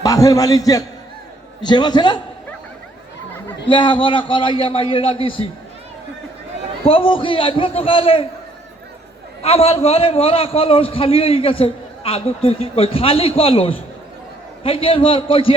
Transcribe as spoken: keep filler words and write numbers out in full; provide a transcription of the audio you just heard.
বাপের মালিক যে হিসেব আছে না, লেখাপড়া করাইয়া মাইয়েরা দিছি। কবু কি আজকে তো কালে আমার ঘরে ভরা কলস খালি হয়ে গেছে। আদর তুই কি কই খালি কলস। সেইটার পর কইছি।